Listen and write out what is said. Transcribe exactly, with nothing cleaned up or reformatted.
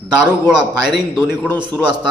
दारुगोळा फायरिंग दोन्हीकडून सुरू असताना.